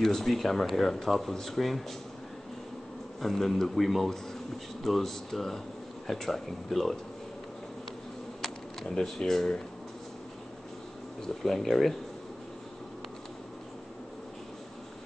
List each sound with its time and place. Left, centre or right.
0.0 s speech: centre
3.2 s speech: centre
8.4 s speech: centre
11.2 s speech: centre